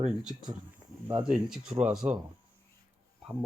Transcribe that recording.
낮에 일찍 들어와서 밥.